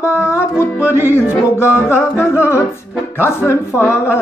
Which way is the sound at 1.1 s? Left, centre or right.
Left.